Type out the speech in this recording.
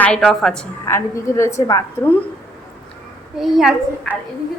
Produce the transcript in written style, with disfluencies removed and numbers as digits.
Light off আছে। আর এদিকে রয়েছে বাথরুম, এই আছে। আর এদিকে।